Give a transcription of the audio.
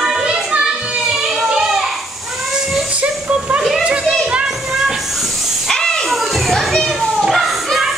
Szybko, patrzcie! Ej!